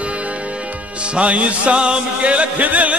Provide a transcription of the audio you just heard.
سائیں سانبھ کے رکھدن۔